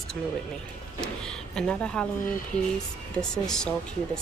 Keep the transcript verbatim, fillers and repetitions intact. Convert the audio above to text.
Coming with me. Another Halloween piece. This is so cute. This